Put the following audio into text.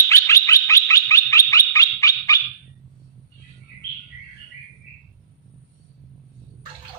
(no speech)